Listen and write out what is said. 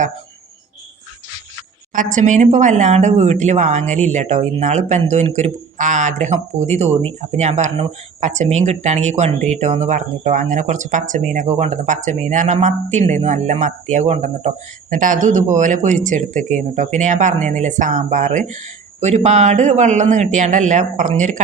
പച്ചമീൻ ഇപ്പോൾ വല്ലാണ്ട് വീട്ടിൽ വാങ്ങലില്ല കേട്ടോ. ഇന്നാളിപ്പോൾ എന്തോ എനിക്കൊരു ആഗ്രഹം പൂതി തോന്നി. അപ്പം ഞാൻ പറഞ്ഞു പച്ചമീൻ കിട്ടുകയാണെങ്കിൽ കൊണ്ടുവരീട്ടോ എന്ന് പറഞ്ഞു കേട്ടോ. അങ്ങനെ കുറച്ച് പച്ചമീനൊക്കെ കൊണ്ടുവന്നു. പച്ചമീൻ പറഞ്ഞാൽ മത്തി ഉണ്ടായിരുന്നു, നല്ല മത്തിയാണ് കൊണ്ടുവന്നു കേട്ടോ. എന്നിട്ട് അതും ഇതുപോലെ പൊരിച്ചെടുത്തേക്കായിരുന്നു കേട്ടോ. പിന്നെ ഞാൻ പറഞ്ഞിരുന്നില്ലേ സാമ്പാർ ഒരുപാട് വെള്ളം നീട്ടിയാണ്ടല്ല, കുറഞ്ഞൊരു.